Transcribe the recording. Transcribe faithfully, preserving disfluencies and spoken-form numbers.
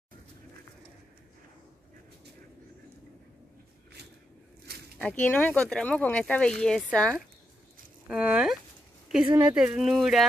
Aquí nos encontramos con esta belleza, ¿ah? Que es una ternura.